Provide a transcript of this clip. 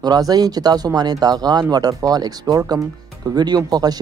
نو راځئ چې تاسو باندې تاغان واټرفال ایکسپلور کم. که ویډیو هم خوښه.